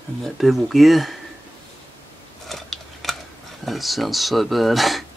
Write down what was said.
And that bevel gear. That sounds so bad.